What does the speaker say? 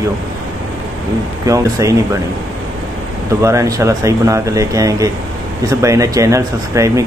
क्योंकि सही नहीं बनी। दोबारा इंशाल्लाह सही बना के लेके आएंगे। जिस भाई ने चैनल सब्सक्राइब नहीं।